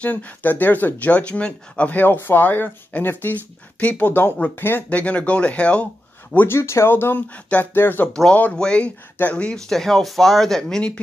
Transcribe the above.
That there's a judgment of hellfire, and if these people don't repent, they're going to go to hell? Would you tell them that there's a broad way that leads to hellfire that many